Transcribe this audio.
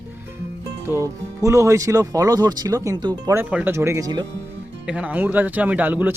তো ফুলও হয়েছিল, ফলও ধরছিল, কিন্তু পরে ফলটা ঝরে গেছিলো। এখানে আঙুর গাছ আছে, আমি ডালগুলো।